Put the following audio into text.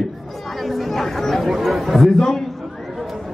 Saison.